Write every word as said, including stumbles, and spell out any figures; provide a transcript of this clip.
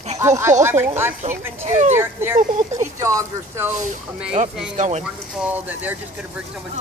I, I, I'm, I'm keeping two. They're, they're, these dogs are so amazing Oh, he's going. And wonderful that they're just going to bring so much.